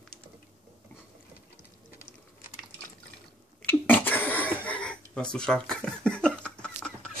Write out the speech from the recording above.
Na suszarkę.